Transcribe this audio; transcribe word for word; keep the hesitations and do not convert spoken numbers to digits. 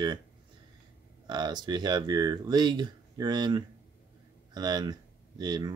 Here. Uh, so you have your league you're in, and then the